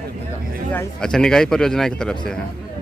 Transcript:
अच्छा, निगाही परियोजना की तरफ से है।